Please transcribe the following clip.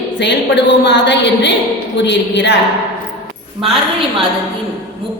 செயல்படுவோமாக என்று கூறியிருக்கிறார். மார்கழி மாதத்தின்.